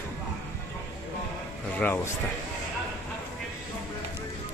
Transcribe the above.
Пожалуйста.